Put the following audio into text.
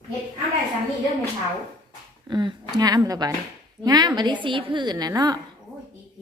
เฮ็ดเอาได้สำนี่เด้อแม่เฒ่า อืมงามแล้วบัดนี้งามอันนี้สีพื้นน่ะเนาะ โอ้ยตี